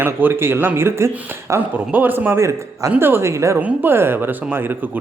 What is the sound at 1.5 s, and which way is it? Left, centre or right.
Speech, right.